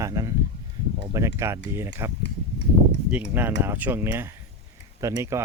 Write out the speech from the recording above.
นั้นโอ้บรรยากาศดีนะครับ ยิ่งหน้าหนาวช่วงเนี้ย ตอนนี้ก็